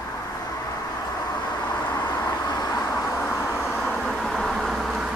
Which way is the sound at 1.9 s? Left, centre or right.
Left.